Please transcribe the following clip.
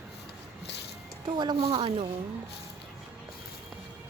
Ito walang mga ano.